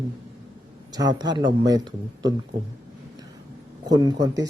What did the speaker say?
ชาวธาตุลมเมถุนตุลกุม คุณคนที่